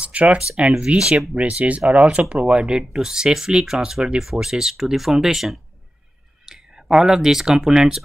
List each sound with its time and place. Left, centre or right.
0.0 s speech: right
1.3 s speech: right